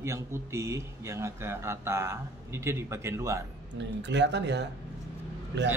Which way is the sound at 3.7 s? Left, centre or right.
Right.